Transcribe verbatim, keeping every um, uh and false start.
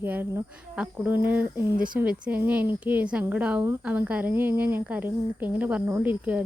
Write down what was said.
ആയിരുന്നു. അക്കുടുവിന് ഇഞ്ചക്ഷൻ വെച്ച് കഴിഞ്ഞാൽ എനിക്ക് സങ്കടമാവും, അവൻ കരഞ്ഞു കഴിഞ്ഞാൽ ഞാൻ കരയും എന്നൊക്കെ ഇങ്ങനെ പറഞ്ഞുകൊണ്ടിരിക്കുമായിരുന്നു.